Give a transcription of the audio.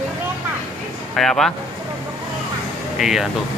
Kayak apa? Iya tuh.